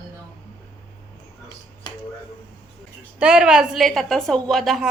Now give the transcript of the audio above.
तर वाजलेत आता 10:15.